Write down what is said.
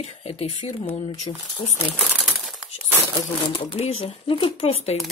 Этой фирмы, он очень вкусный. Сейчас покажу вам поближе. Ну, тут просто